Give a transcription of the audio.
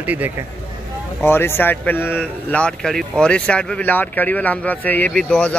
देखें। और इस साइड पे लाट खड़ी और इस साइड पे भी लाट खड़ी हुई अल्हम्दुलिल्लाह से, ये भी 2000।